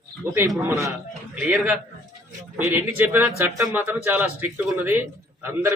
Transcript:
Okay, ఇప్పుడు మన క్లియర్గా మీరు ఎన్ని చెప్పినా చట్టం మాత్రం చాలా స్ట్రిక్ట్గా ఉన్నది. అందరి.